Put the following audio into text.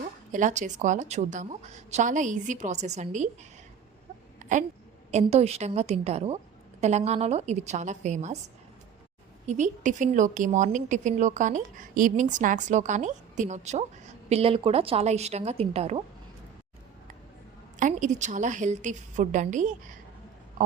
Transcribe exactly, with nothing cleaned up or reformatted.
ఎలా చేసుకోవాలో చూద్దాము. చాలా ఈజీ ప్రాసెస్ అండి అండ్ ఎంతో ఇష్టంగా తింటారు. తెలంగాణలో ఇవి చాలా ఫేమస్. ఇవి టిఫిన్లోకి, మార్నింగ్ టిఫిన్లో కానీ ఈవినింగ్ స్నాక్స్లో కానీ తినొచ్చు. పిల్లలు కూడా చాలా ఇష్టంగా తింటారు. అండ్ ఇది చాలా హెల్తీ ఫుడ్ అండి.